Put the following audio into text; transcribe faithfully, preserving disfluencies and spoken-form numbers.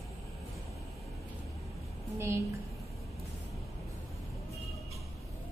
Neck.